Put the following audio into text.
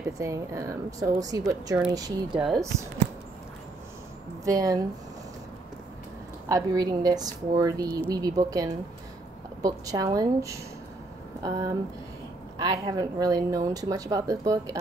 Of thing. So we'll see what journey she does. Then I'll be reading this for the We Be Bookin' book challenge. I haven't really known too much about this book.